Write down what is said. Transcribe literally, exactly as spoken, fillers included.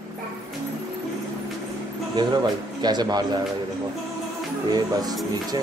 देख रहे हो भाई कैसे बाहर जाएगा ये देखो, ये बस नीचे।